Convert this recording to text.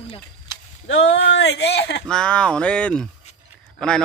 Rồi, đi. Nào lên. Con này.